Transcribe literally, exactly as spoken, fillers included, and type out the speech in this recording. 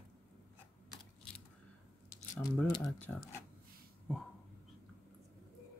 Sambal acar. Oh.